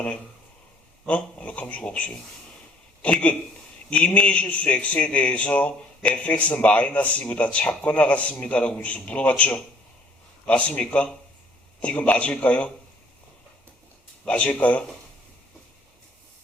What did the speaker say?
어? 역함수가 없어요. 디귿 임의의 실수 x에 대해서 fx-2보다 작거나 같습니다라고 문제에서 물어봤죠. 맞습니까? 디귿 맞을까요? 맞을까요?